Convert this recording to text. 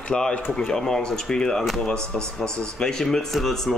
Klar, ich gucke mich auch morgens im Spiegel an, so was ist, welche Mütze wird's denn